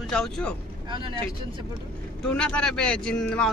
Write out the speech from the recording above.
ଯାଉଛୁ। ଆଉ ଜଣେ ଆସୁଛନ୍ତି ସେପଟୁ। ଟୁନା ତାର ଏବେ।